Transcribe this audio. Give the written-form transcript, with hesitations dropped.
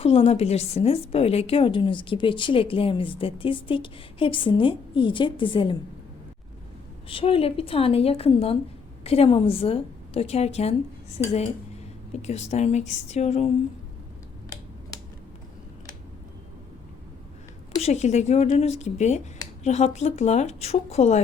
Kullanabilirsiniz. Böyle gördüğünüz gibi çileklerimizi de dizdik. Hepsini iyice dizelim. Şöyle bir tane yakından kremamızı dökerken size bir göstermek istiyorum. Bu şekilde gördüğünüz gibi rahatlıkla çok kolay.